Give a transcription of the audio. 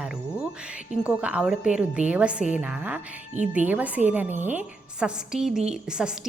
ఇంకొక ఆవిడ పేరు దేవసేన. ఈ దేవసేననే షష్ఠీ.